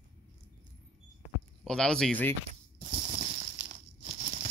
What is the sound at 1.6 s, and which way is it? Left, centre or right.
Speech, centre.